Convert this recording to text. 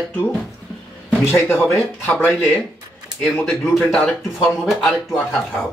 একটু মিশাইতে হবে, থাবড়াইলে এর মধ্যে গ্লুটেনটা আরেকটু ফর্ম হবে, আরেকটু আঠা আঠা হবে।